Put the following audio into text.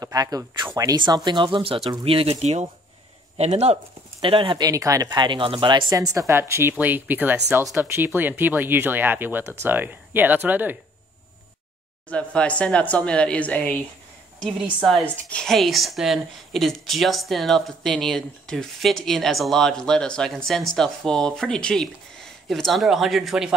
A pack of 20 something of them, so it's a really good deal. And they don't have any kind of padding on them, but I send stuff out cheaply because I sell stuff cheaply, and people are usually happy with it, so yeah, that's what I do. If I send out something that is a DVD-sized case, then it is just thin enough to fit in as a large letter, so I can send stuff for pretty cheap. If it's under $125.